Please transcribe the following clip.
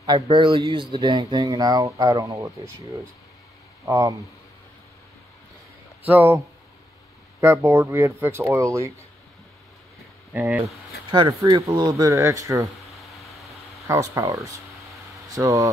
I barely used the dang thing, and I don't know what the issue is. So got bored. We had to fix oil leak and try to free up a little bit of extra housepowers. So.